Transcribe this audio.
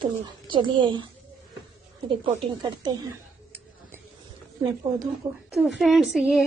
तो चलिए रिपोर्टिंग करते हैं अपने पौधों को। तो फ्रेंड्स ये